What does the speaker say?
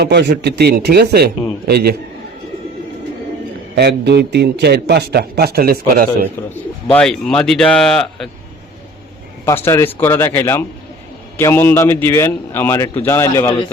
65 3, ঠিক আছে? এই যে 1 2 3 4 5টা, 5টা লেস করা আছে ভাই। মাদিটা 5টা রেস করা দেখাইলাম, কেমন দামে দিবেন আমার একটু জানাইলে ভালো হতো।